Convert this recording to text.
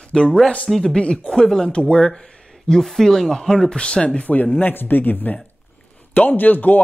The rest need to be equivalent to where you're feeling 100% before your next big event. Don't just go